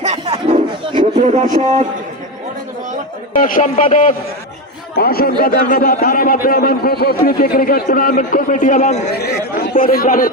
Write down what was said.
সুপ্রিয় দর্শক, সম্পাদক, অসংখ্য ধন্যবাদ ধারাবাদ রহমান স্মৃতি cricket tournament committee এবং স্পোর্টিং ক্লাবের।